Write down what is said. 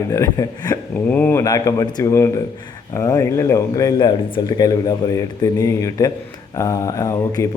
அப்படின்னாரு. நாக்கை மடிச்சு ஊன்றார். இல்லை இல்லை உங்களே இல்லை அப்படின்னு சொல்லிட்டு கையில் விட அப்புறம் எடுத்து நீவி விட்டு, ஓகே இப்போ.